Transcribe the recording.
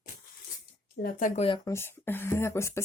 Dlatego jakąś.